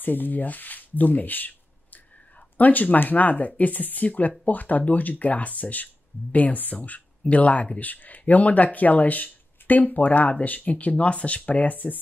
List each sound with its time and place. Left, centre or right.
0.0 s speech: left
2.5 s speech: left